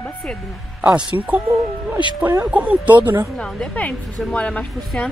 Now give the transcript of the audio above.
Cedo, né? Assim como a Espanha como um todo, né? Não, depende. Se você mora mais pro centro,